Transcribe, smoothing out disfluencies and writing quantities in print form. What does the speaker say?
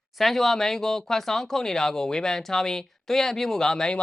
ဆန်ချိုကမန်ယူကိုခွက်ဆောင်ခုတ်နေတာကိုဝေဖန်ထားပြီးသူ့ရဲ့အပြုအမူကမန်ယူ